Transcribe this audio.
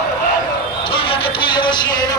Thwi khe thwi jabo CAA no.